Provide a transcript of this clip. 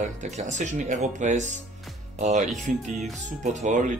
Der klassischen Aeropress. Ich finde die super toll.